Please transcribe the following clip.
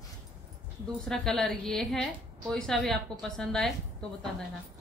दूसरा कलर ये है। कोई सा भी आपको पसंद आए तो बता देना।